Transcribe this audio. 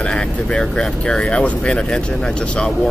Active aircraft carrier. I wasn't paying attention. I just saw war.